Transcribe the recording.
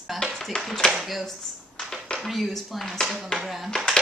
To take pictures of ghosts. Ryu is playing with stuff on the ground.